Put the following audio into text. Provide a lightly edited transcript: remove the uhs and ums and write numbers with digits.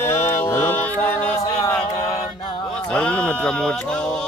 Hello? Vari kunamatira mota.